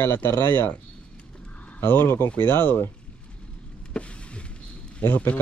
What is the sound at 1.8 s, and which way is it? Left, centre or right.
Speech, left.